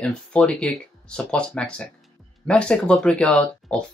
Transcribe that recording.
and 40 gig supports MACsec. MACsec will break out of